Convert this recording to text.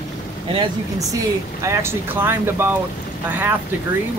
And as you can see, I actually climbed about a half degree.